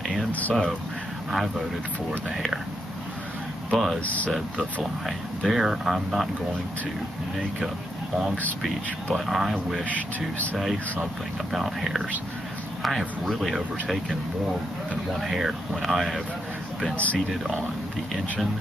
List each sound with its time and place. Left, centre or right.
0.3 s speech: left
2.3 s speech: centre
3.7 s speech: centre
4.0 s speech: left
5.0 s speech: centre
9.1 s speech: centre
9.8 s speech: left
11.5 s speech: centre
15.1 s speech: centre
16.9 s speech: left